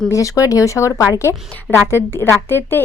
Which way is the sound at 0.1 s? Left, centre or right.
Left.